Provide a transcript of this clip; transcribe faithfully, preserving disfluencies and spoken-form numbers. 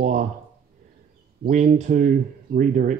When to redirect.